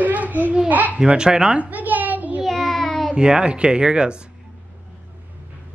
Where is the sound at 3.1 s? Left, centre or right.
Centre.